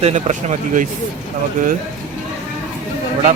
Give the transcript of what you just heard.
തന്നെ പ്രശ്നമാക്കി ഗൈസ്. നമുക്ക് ഇവിടെ.